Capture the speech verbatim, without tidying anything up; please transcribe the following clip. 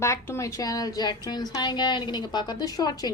Back to my channel Jack Trends. ஹாய்ங்க, எனக்கு நீங்கள் பார்க்குறது ஷார்ட் செயின்.